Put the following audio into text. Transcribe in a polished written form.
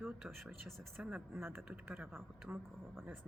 То швидше за все нададуть перевагу тому, кого вони знають.